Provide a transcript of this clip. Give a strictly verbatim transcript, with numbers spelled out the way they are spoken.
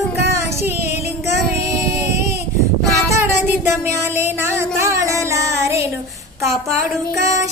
ಕಾಶಿಲಿಂಗವೇ. ಮಾತಾಡದಿದ್ದ ಮ್ಯಾಲೆ ನಾ ತಾಳಲಾರೇನು, ಕಾಪಾಡು ಕಾಶಿ.